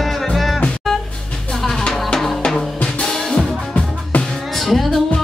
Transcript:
Tear the